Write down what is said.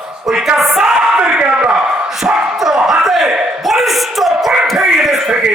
ওই কাজ্জাবদেরকে আমরা শক্ত হাতে বলিষ্ঠ কণ্ঠে এদেশ থেকে।